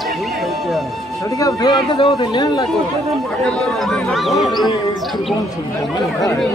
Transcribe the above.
आगे जाओ तो लेन लागो।